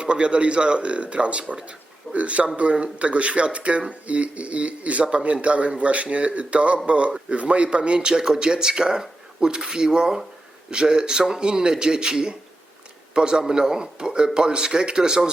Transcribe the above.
Odpowiadali za transport. Sam byłem tego świadkiem i zapamiętałem właśnie to, bo w mojej pamięci jako dziecka utkwiło, że są inne dzieci poza mną, polskie, które są.